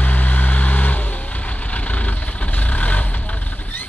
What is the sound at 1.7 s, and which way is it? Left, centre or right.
Vehicle, left.